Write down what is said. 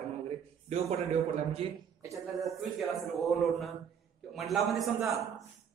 वगैरे, देव पडला, देव पडला, म्हणजे याच्यातला जर फ्यूज गेला असेल ओव्हरलोडनं मंडलामध्ये समजा.